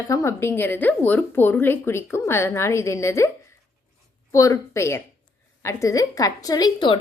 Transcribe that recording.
அப்படிங்கிறது ஒரு பொருளை குறிக்கும். அதனால் இது என்னது? பொருட்பெயர். அடுத்தது கற்றலை.